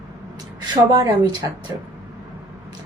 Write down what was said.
সবার আমি ছাত্র।